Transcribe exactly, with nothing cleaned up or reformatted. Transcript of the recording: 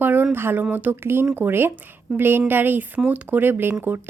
উপকরণ ভালো মতো ক্লিন করে ব্লেন্ডারে স্মুথ করে ব্লেন্ড করতে।